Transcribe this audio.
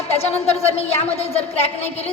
त्याच्यानंतर जर मी यामध्ये जर क्रॅक नाही केली.